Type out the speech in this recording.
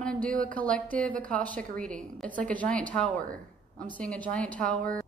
I'm gonna do a collective Akashic reading. It's like a giant tower. I'm seeing a giant tower.